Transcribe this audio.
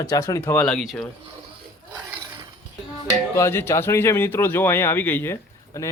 ચાસણી થવા લાગી છે હવે. તો આ જે ચાસણી છે મિત્રો, જો અહીંયા આવી ગઈ છે. અને